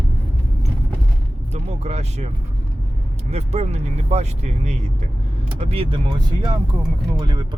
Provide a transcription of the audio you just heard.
Тому краще не впевнені, не бачите і не їдьте. Об'їдемо оцю ямку, вмикнули лівий.